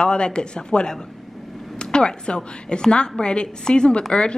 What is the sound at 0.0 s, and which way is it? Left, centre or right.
A woman's voice, left.